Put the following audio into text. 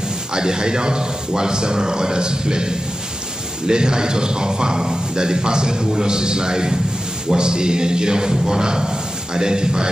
At the hideout, while several others fled. Later, it was confirmed that the person who lost his life was a Nigerian footballer identified.